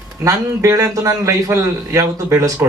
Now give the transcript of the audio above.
ನನ್ನ ಬೇಳೆ ಅಂತೂ ನನ್ನ ಲೈಫಲ್ಲಿ ಯಾವತ್ತೂ.